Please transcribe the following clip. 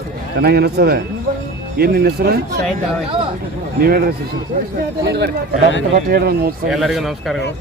ಚೆನ್ನಾಗಿ ಅನಿಸ್ತದೆ. ಏನು ನಿನ್ನ ಹೆಸರು? ನೀವು ಹೇಳ್ರಿ ಸರ್, ಪಟ ಪಟ ಪಟ ಹೇಳ್ರಿ ಒಂದು 30. ಎಲ್ಲರಿಗೂ ನಮಸ್ಕಾರಗಳು.